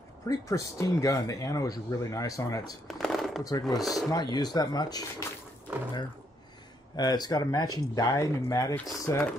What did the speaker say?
Pretty pristine gun. The anno is really nice on it. Looks like it was not used that much in there. It's got a matching die pneumatic set.